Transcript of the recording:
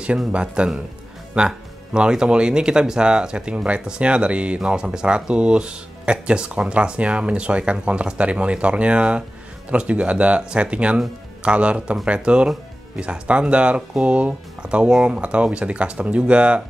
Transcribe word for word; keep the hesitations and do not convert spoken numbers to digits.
Button. Nah, melalui tombol ini kita bisa setting brightness-nya dari nol sampai seratus, adjust kontrasnya, menyesuaikan kontras dari monitornya. Terus juga ada settingan color temperature, bisa standar, cool, atau warm, atau bisa di custom juga.